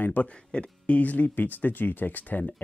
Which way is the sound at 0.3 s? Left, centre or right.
Left.